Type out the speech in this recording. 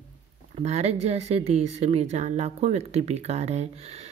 भारत जैसे देश में जहाँ लाखों व्यक्ति बेकार हैं।